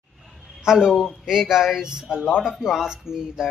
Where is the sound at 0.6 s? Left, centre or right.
Centre.